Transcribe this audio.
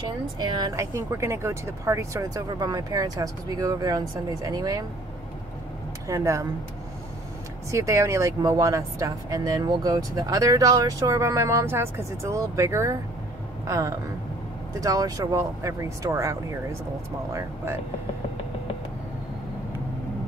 And I think we're gonna go to the party store that's over by my parents' house because we go over there on Sundays anyway. And see if they have any like Moana stuff. And then we'll go to the other dollar store by my mom's house because it's a little bigger. The dollar store, well, every store out here is a little smaller, but.